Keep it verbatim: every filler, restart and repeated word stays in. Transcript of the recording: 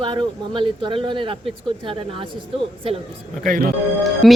వారు మమ్మల్ని త్వరలోనే రప్పించుకుంటారని ఆశిస్తూ సెలవు తీసుకుంటారు.